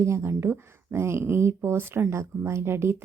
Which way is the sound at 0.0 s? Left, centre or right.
Right.